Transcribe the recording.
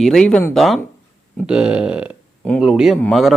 இறைவன் தான் இந்த உங்களுடைய மகர.